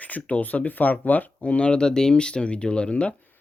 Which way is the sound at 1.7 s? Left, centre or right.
Centre.